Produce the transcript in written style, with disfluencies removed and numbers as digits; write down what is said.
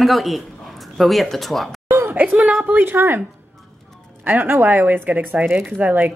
I'm gonna go eat, but we have to talk. It's Monopoly time. I don't know why I always get excited because I